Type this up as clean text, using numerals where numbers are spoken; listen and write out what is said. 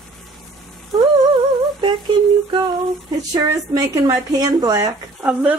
Ooh, back in you go. It sure is making my pan black. A little.